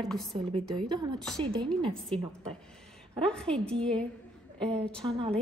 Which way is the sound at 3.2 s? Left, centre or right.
Centre.